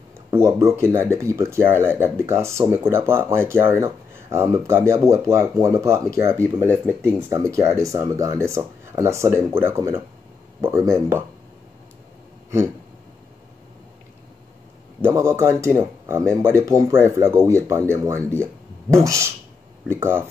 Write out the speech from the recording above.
Who a broke inna di people car like dat, because so mi coulda park my car, yuh know. Because mi a bwoy park more, mi park mi car, people, mi lef mi things inna mi car deh so and mi gone deh so. And a so dem coulda come, yuh know. But remember, dem a go continue. And memba di pump rifle a go wait pon dem one day. Bush! Lick off.